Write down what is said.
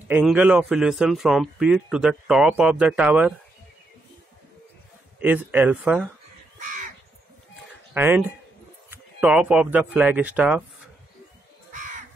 Angle of elevation from pit to the top of the tower is alpha and top of the flagstaff.